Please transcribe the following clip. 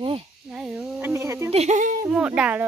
Một đà.